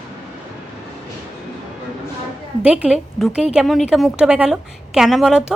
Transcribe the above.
দেখলে ঢুকেই কেমন রিকা মুখটা বেঁকালো, কেন বলো তো?